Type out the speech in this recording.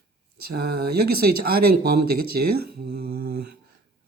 자, 여기서 이제 Rn 구하면 되겠지.